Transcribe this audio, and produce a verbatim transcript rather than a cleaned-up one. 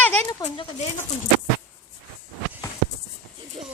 내 핸드폰 잠깐 내 핸드폰 좀.